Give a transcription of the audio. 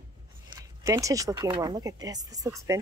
Vintage looking one. Look at this. This looks vintage.